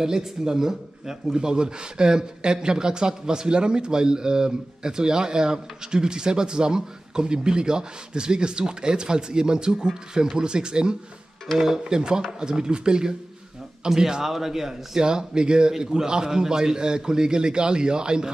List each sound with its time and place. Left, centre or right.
0.0 s speech: centre
11.5 s speech: centre
15.0 s speech: centre